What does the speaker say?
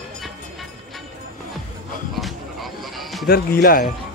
इधर गीला है।